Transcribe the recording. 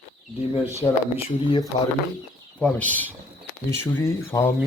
ডিমের সেরা মিশরীয় ফার্মি ফার্মিস, মিশরি ফার্মি।